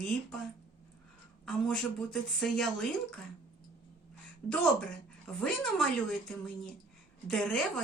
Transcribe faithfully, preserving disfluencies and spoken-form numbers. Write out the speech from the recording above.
Липа. А може бути, це ялинка? Добре, ви намалюєте мені дерева.